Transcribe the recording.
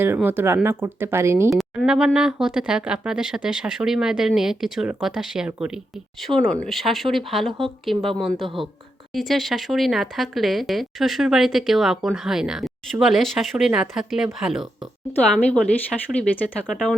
মতো রান্না করতে পারিনি। রান্নাবান্না হতে থাক, আপনাদের সাথে শাশুড়ি মায়েদের নিয়ে কিছু কথা শেয়ার করি। শুনুন, শাশুড়ি ভালো হোক কিংবা মন্দ হোক, নিজের শাশুড়ি না থাকলে শ্বশুর বাড়িতে কেউ আপন হয় না। বলে শাশুড়ি না থাকলে ভালো, কিন্তু আমি বলি শাশুড়ি বেঁচে থাকাটাও।